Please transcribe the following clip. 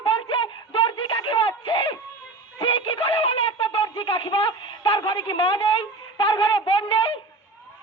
বলছে দর্জি কাকিমা, ছি ছি, কি করে বলে একটা দর্জি কাকিমা? তার ঘরে কি মা নেই? তার ঘরে বোন নেই?